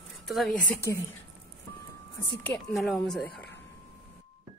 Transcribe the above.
Todavía se quiere ir. Así que no lo vamos a dejar.